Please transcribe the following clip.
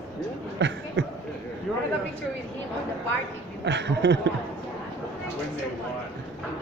I have a picture with him on the party before. When they want.